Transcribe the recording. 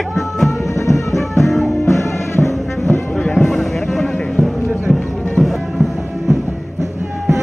వెనక్కుండండి.